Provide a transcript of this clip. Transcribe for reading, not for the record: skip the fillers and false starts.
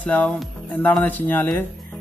മനസ്സിലാവും എന്താണെന്ന് വെച്ച് കഴിഞ്ഞാൽ.